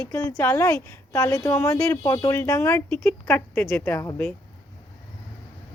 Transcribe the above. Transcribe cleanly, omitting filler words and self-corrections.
Cycle চালাই তাহলে তো আমাদের পটলডাঙার টিকিট কাটতে যেতে হবে।